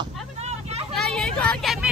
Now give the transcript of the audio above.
No, you can't get me.